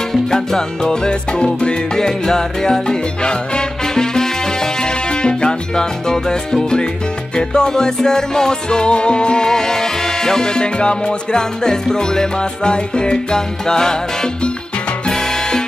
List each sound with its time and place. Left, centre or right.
0.1 s music: centre
15.0 s salsa music: centre